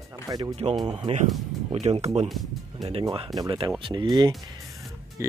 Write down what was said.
Sampai di hujung ni, hujung kebun. Anda tengok lah, anda boleh tengok sendiri.